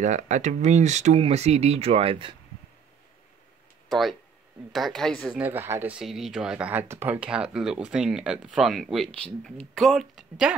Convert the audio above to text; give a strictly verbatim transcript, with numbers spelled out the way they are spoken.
I had to reinstall my C D drive. Like, that case has never had a C D drive. I had to poke out the little thing at the front, which, god damn.